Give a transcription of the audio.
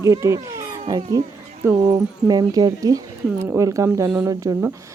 গেটে আর কি। তো ম্যামকে আর কি welcome জানানোর জন্য।